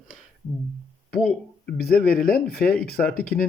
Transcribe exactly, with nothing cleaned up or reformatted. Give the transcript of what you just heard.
Bu bize verilen f x artı ikinin.